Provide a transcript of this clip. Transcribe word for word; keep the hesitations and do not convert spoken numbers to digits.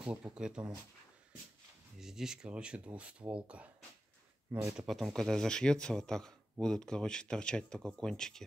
Выхлопу к этому. И здесь, короче, двустволка. Но это потом, когда зашьется вот так, будут, короче, торчать только кончики.